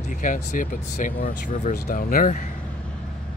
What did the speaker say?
You can't see it, but the St. Lawrence River is down there.